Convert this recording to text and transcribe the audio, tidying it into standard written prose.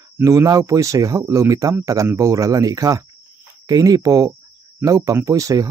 Nunau pawisawi hauh lo mi tam tak an boral a nih kha. Keini pawh naupang pawisawi.